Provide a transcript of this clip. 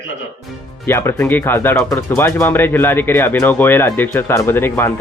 याप्रसंगी खासदार डॉक्टर सुभाष भामरे, जिल्हाधिकारी अभिनव गोयल, अध्यक्ष सार्वजनिक बांधकाम.